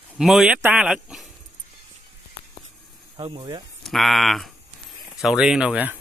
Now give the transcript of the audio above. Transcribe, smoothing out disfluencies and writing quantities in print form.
10 hecta lận. Hơn 10 á. À, sầu riêng đâu kìa.